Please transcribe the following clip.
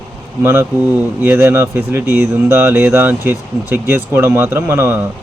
మనకు ఏదైనా ఫెసిలిటీ ఇది ఉందా లేదా అని చెక్ చేసుకోవడం మాత్రం మన.